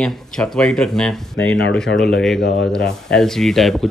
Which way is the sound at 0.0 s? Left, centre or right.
Centre.